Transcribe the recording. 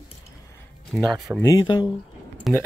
Not for me though. And the